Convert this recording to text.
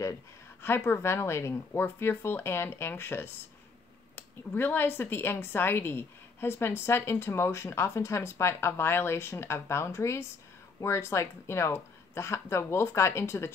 Hyperventilating, or fearful and anxious. Realize that the anxiety has been set into motion oftentimes by a violation of boundaries, where it's like, you know, the wolf got into the